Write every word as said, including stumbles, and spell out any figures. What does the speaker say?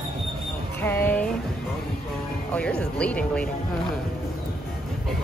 Okay. Oh, yours is bleeding, bleeding. Mm-hmm.